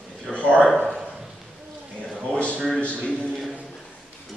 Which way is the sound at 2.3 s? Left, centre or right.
Left.